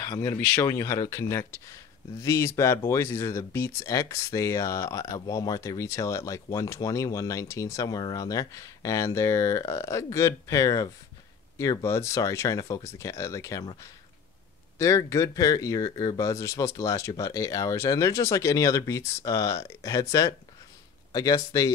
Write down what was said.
I'm going to be showing you how to connect these bad boys. These are the BeatsX. They at Walmart they retail at like 120, 119, somewhere around there, and they're a good pair of earbuds. Sorry, trying to focus the camera. They're good pair of earbuds. They're supposed to last you about 8 hours, and they're just like any other Beats headset. I guess they